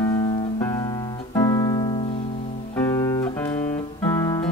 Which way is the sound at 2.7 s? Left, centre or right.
Centre.